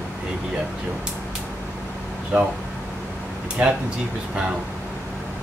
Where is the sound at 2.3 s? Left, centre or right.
Centre.